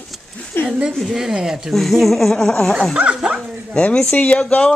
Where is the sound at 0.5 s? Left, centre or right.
Left.